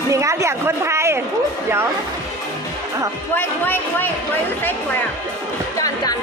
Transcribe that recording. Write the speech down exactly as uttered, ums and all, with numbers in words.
นี่งานเลี้ยงคนไทย เดี๋ยว ถ้วยถ้วยถ้วยถ้วยใส่ถ้วยอ่ะ จานจาน。